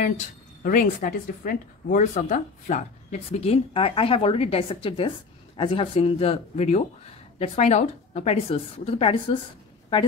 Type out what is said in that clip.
Rings, that is different whorls of the flower. Let's begin. I have already dissected this, as you have seen in the video. Let's find out now pedicels. What are the pedicels?